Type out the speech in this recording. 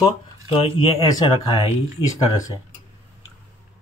तो ये ऐसे रखा है इस तरह से।